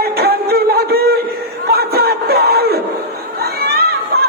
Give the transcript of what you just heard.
খানকি মাগি পাচার দল।